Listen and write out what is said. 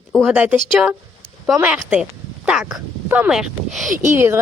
Угадайте, що? Померти. Так, померти. І він.